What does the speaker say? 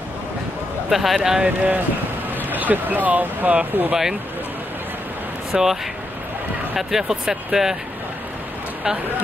Det her er slutten av hovedveien. Så jeg tror jeg har fått sett ja,